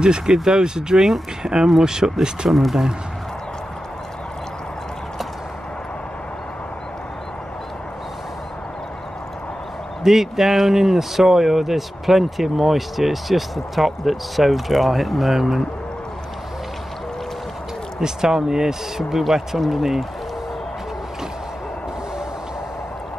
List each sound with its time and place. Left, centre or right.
0.0 s speech: right
2.4 s speech: right
10.0 s speech: centre
18.0 s speech: centre